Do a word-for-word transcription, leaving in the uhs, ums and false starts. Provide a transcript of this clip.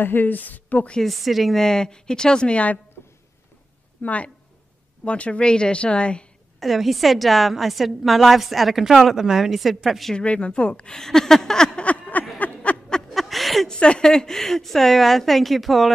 Whose book is sitting there. He tells me I might want to read it, and I, he said, um, I said, my life's out of control at the moment. He said, perhaps you should read my book. so, so uh, thank you, Paul.